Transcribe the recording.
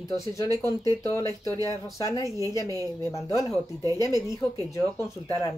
Entonces yo le conté toda la historia de Rosana y ella me mandó las gotitas. Ella me dijo que yo consultara.